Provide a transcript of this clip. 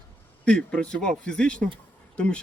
Ти працював фізично, тому що.